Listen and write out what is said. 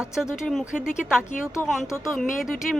বাচ্চা দুটির মুখের দিকে তাকিয়েও তো অন্তত মেয়ে দুটির।